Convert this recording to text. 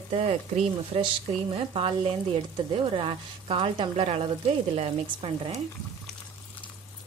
Cream, fresh cream பால்லேருந்து எடுத்தது ஒரு 1/4 tumbler அளவுக்கு இதில் மிக்ஸ் பண்ணுறேன்.